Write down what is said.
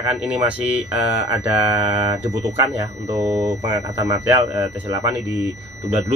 Ini masih ada dibutuhkan ya untuk pengangkatan material, TC8 ini ditunda dulu.